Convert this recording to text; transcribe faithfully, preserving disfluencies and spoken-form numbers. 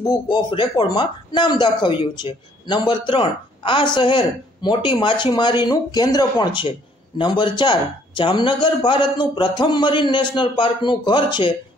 Book of રેકોર્ડમાં નામ દાખવ્યું છે. નંબર ત્રણ, આ શહેર મોટી માછીમારીનું કેન્દ્ર પણ છે. નંબર ચાર, જામનગર ભારતનું પ્રથમ મરીન નેશનલ પાર્કનું ઘર છે.